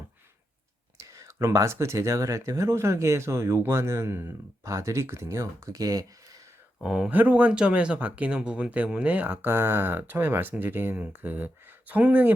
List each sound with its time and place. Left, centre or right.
1.0 s speech: right
6.8 s speech: centre